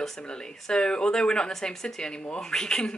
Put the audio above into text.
Similarly. So although we're not in the same city anymore, we can